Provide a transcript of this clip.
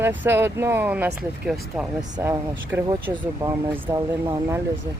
Але все одно наслідки осталися. Шкрегоче зубами, здали на аналізи.